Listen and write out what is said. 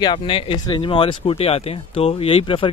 कि आपने इस रेंज में और स्कूटी आते हैं तो यही प्रेफर।